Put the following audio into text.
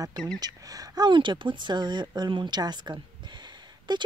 Atunci au început să îl muncească. De ce?